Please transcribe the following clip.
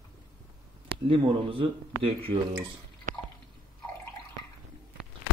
Limonumuzu döküyoruz.